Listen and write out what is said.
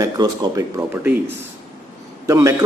Macroscopic properties. The